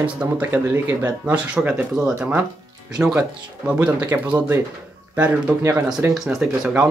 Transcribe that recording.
Jiems įdomu tokie dalykai, bet nu, aš kažkokia tai epizodo tema. Žinau, kad va būtent tokie epizodai peržiūrų daug nieko nesurinks, nes taip tiesiog gaunasi.